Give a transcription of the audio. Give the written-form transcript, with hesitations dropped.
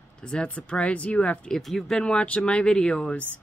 Does that surprise you? If you've been watching my videos,